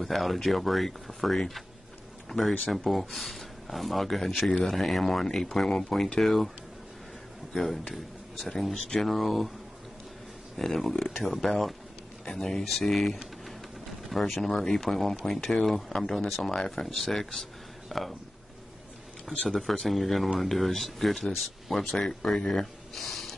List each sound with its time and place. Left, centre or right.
0.0 s speech: centre
2.2 s a sound: centre
2.9 s speech: centre
7.5 s a man's voice: centre
10.6 s speech: centre
11.0 s speech: centre
11.2 s speech: centre
17.8 s a sound: centre
19.5 s speech: centre
21.7 s speech: centre
22.9 s snort: centre